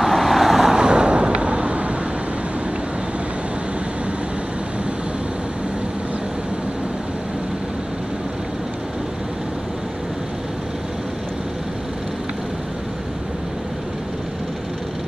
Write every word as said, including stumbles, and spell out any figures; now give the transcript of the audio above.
(no speech)